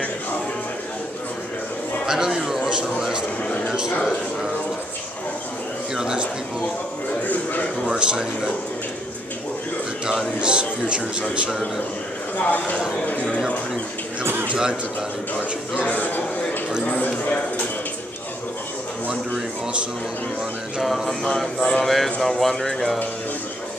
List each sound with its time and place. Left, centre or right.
2.0 s speech: centre
5.9 s speech: centre
7.9 s speech: centre
10.0 s speech: centre
12.4 s speech: left
14.5 s speech: centre
15.9 s a man's voice: left
20.8 s a sound: centre
21.5 s speech: centre
21.8 s a sound: centre
22.4 s speech: centre